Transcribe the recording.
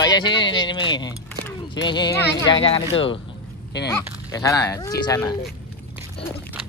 Ya sini, sini, sini. Sini, sini, jangan, jangan itu. Sini, ke sana, cik sana.